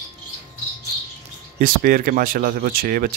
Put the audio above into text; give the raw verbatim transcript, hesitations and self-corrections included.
इस पेयर के माशाल्लाह से वो छः बच्चे।